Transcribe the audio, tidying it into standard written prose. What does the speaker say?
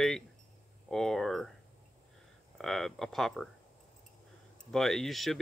Or a popper. But you should